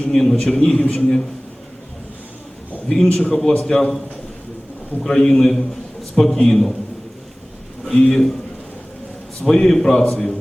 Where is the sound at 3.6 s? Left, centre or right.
Centre.